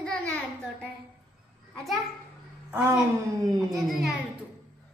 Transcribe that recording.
ഇത് ഞാൻ എടുത്തോട്ടെ അച്ഛാ? അച്ഛാ, ഇത് ഞാൻ എടുത്തു.